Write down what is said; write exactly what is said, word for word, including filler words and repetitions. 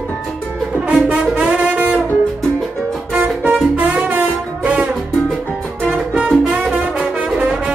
(no speech)